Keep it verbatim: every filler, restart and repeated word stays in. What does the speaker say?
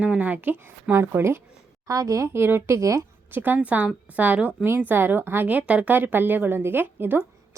ಅನ್ನವನ್ನು ಹಾಕಿ ಮಾಡ್ಕೊಳ್ಳಿ. ಹಾಗೆ ಈ ರೊಟ್ಟಿಗೆ ಚಿಕನ್ ಸಾರು, ಮೀನು ಸಾರು, ಹಾಗೆ ತರಕಾರಿ ಪಲ್ಯಗಳೊಂದಿಗೆ ಇದು.